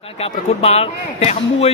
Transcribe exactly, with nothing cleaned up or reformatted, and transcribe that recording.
ការប្រកួតបាល់ទះមួយ។